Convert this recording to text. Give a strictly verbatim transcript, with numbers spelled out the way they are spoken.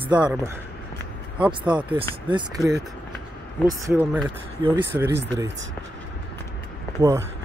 Darba. Apstāties, neskriet, uzfilmēt, jo viss jau ir izdarīts. Ko